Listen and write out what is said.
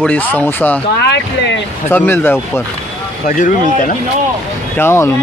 पूड़ी, समोसा सब मिलता है ऊपर। खजूर भी मिलता है ना? क्या मालूम।